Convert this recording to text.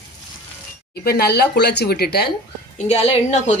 இப்போ நல்லா குழச்சி விட்டுட்டேன். இங்கால எண்ணெய் கொதி.